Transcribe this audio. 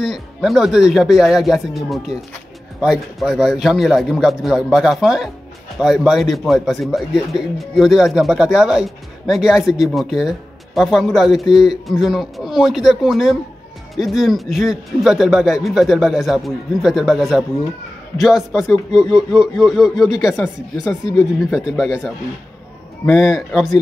Menm lè ou tande jan peyi a ye a, gen Ayisyen ki gen bon kè. Jan m ye la, gen moun k ap di konsa, m pa ka fè anyen, m pa gen de ponyèt, paske yo te ka di m pa ka travay. Men gen Ayisyen ki gen bon kè. Pafwa m gen dwa rete, m jwenn yon moun ki te konnen m, li di m, Jude, vin fè tèl bagay, vin fè tèl bagay sa pou yo, vin fè tèl bagay sa pou yo. Just paske yo gen kè sansib. Yo sansib, yo di m vin fè tèl bagay sa pou yo. Men, kòmsi.